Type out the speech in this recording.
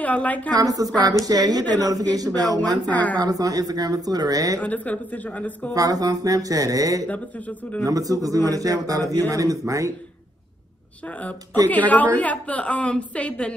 Y'all like, comment, subscribe, and share. Hit that notification bell one time. Follow us on Instagram and Twitter at _potential_. Follow us on Snapchat at the potential 2, the number 2, because we want to chat with all of you. My name is Mike. Shut up. Okay, y'all, we have to say the